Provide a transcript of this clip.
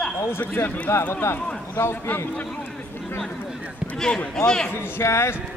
Поуже к центру, да, вот так. Куда успеешь? Вот, встречаешь.